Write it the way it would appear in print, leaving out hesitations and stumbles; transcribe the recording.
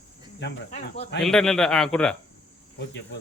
நில்றா நில்றா. ஆ, குடுறா. ஓகே.